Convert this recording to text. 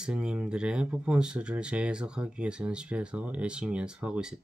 님들의 퍼포먼스를 재해석하기 위해서 연습실에서 열심히 연습하고 있을.